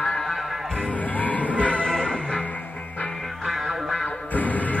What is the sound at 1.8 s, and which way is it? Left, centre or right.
Music, centre.